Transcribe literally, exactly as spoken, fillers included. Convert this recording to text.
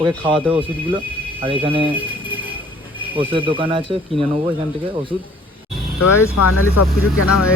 ওকে খাওয়াতে হবে ওষুধগুলো। আর এখানে ওষুধের দোকান আছে, কিনে নেবো এখান থেকে ওষুধ। তো গাইস, ফাইনালি সব কিছু কেনা হয়ে।